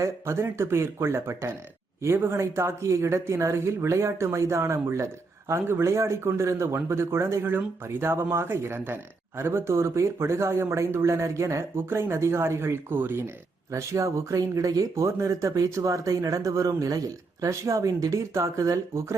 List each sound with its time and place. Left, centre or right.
0.0 s speech: right
13.7 s speech: right